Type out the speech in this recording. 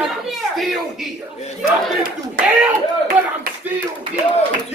I'm still here. I've been through hell, but I'm still here.